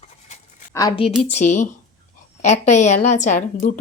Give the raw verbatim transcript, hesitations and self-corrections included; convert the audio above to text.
আর দিয়ে দিচ্ছি একটা এলাচ আর দুটো।